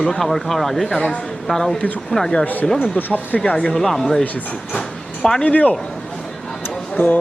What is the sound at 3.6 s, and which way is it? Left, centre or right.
Speech, centre.